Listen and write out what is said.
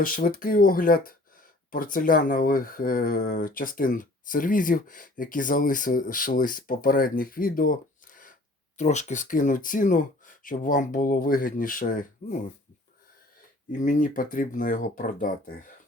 Швидкий огляд порцелянових частин сервізів, які залишились з попередніх відео. Трошки скину ціну, щоб вам було вигідніше. Ну, і мені потрібно його продати.